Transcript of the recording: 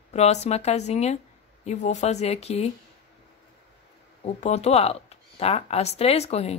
Próxima casinha, e vou fazer aqui o ponto alto, tá? As três